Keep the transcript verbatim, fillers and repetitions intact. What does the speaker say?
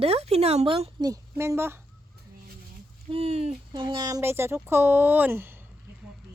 เด้อพี่น้องเบิ้งนี่แม่นบ่ อืมงามๆเลยจ้ะทุกคน